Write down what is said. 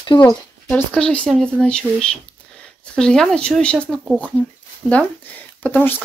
Пилот, расскажи всем, где ты ночуешь. Скажи, я ночую сейчас на кухне, да? Потому что